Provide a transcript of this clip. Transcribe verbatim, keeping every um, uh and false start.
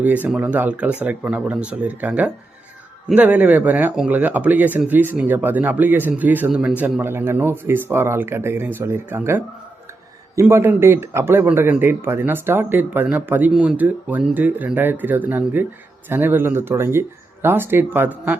Base மூலம் வந்து ஆட்கள் செலக்ட் பண்ணப்படும்னு சொல்லியிருக்காங்க. இந்த வேலை வாய்ப்பு உங்களுக்கு அப்ளிகேஷன் ஃபீஸ் நீங்கள் பார்த்தீங்கன்னா அப்ளிகேஷன் ஃபீஸ் வந்து mention பண்ணலைங்க. No fees for all கேட்டகரின்னு சொல்லியிருக்காங்க. Important date, apply பண்ணுறதுக்கு டேட் பார்த்தீங்கன்னா ஸ்டார்ட் டேட் பார்த்தீங்கன்னா பதிமூன்று ஒன்று ரெண்டாயிரத்தி இருபத்தி நான்கு ஜனவரிலேருந்து தொடங்கி லாஸ்ட் டேட் பார்த்தீங்கன்னா.